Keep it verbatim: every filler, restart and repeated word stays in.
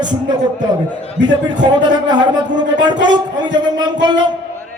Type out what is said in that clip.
শূন্য করতে হবে। বিজেপির ক্ষমতা থাকলে হারমাদগুলোকে বার করুক, আমি যাদের নাম করলাম।